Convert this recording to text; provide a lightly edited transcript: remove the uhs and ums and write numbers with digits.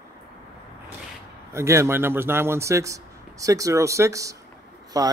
Again, my number is 916-606-5.